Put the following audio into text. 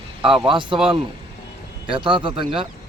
ఆ వాస్తవాలను యథాతథంగా.